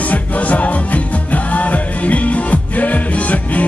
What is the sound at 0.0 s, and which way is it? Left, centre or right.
Music, left.